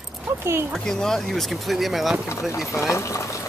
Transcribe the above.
Okay. Parking lot, he was completely in my lap, completely fine.